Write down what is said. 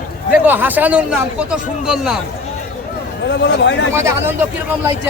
দেখো হাসানুর নাম, কত সুন্দর নাম। তোমাদের আনন্দ কিরকম লাগছে?